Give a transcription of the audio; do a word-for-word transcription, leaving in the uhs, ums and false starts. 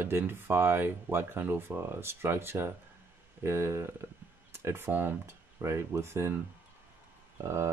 Identify what kind of uh, structure uh, it formed, right, within uh,